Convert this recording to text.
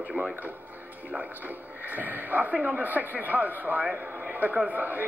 Michael. He likes me. I think I'm the sexiest host, right? Because